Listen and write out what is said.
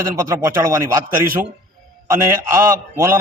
આવેદનપત્ર પહોંચાડવાની વાત કરીશું અને આ મૌલાના.